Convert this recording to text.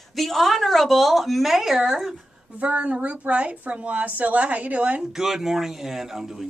The Honorable Mayor Verne Rupright from Wasilla. How you doing? Good morning, and I'm doing